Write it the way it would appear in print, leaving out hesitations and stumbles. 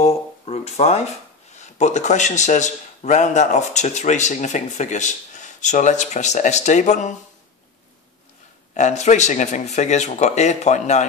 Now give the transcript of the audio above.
Root 5. But the question says round that off to three significant figures. So let's press the SD button. And three significant figures, we've got 8.9.